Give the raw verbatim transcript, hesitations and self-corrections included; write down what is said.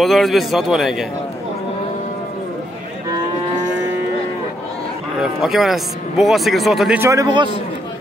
Bozoringiz bersa sotib oling aka. Aka, mana bo'g'oz sigir sotildi. Necha oylik bo'g'oz?